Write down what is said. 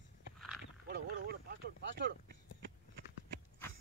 ಓಡು ಓಡು ಓಡು, ಫಾಸ್ಟ್ ಓಡು, ಫಾಸ್ಟ್ ಓಡು.